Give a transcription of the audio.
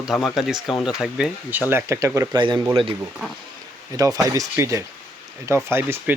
ধামাকা ডিসকাউন্টটা থাকবে ইনশাল্লাহ। একটা একটা করে প্রাইস আমি বলে দিব। এটাও 5 স্পিডের, এটাও 5 স্পিড।